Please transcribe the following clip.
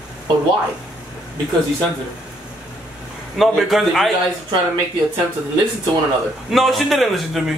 But why? Because he's sensitive. No, because Did you guys try to make the attempt to listen to one another? No, she didn't listen to me.